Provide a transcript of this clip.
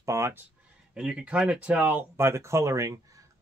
Spots. And you can kind of tell by the coloring.